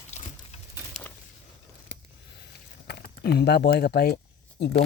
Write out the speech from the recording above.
บ่าวบอยก็ไปอีกดง